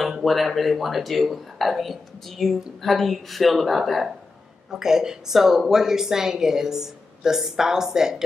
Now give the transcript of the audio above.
whatever they want to do. I mean, how do you feel about that? Okay, so what you're saying is the spouse that